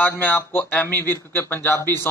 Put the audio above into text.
आज मैं आपको एमी विर्क के पंजाबी।